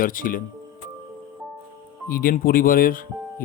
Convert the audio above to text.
ছিলেন। ইডেন পরিবারের।